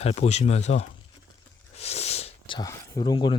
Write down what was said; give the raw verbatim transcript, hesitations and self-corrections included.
잘 보시면서, 자, 요런 거는.